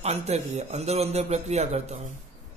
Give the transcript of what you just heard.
આંતરક્રિયા, અંદરો અંદર પ્રક્રિયા કરતા હોય.